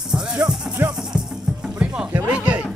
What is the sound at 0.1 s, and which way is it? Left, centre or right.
Music, centre.